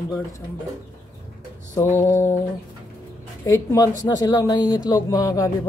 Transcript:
December. So 8 months na silang nangingitlog, mga kabi.